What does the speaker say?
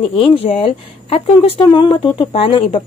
Ni Angel at kung gusto mong matuto pa ng iba.